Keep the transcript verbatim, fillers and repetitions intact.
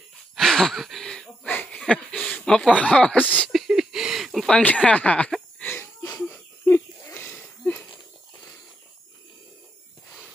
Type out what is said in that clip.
Mapos. Pangka.